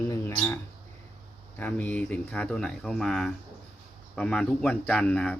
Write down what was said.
หนึ่งนะฮะ ถ้ามีสินค้าตัวไหนเข้ามา ประมาณทุกวันจันทร์นะครับ